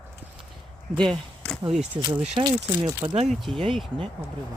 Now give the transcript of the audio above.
Де листя залишаються, не опадають, і я їх не обриваю.